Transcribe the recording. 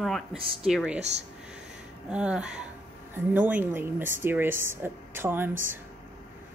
Right mysterious. Annoyingly mysterious at times.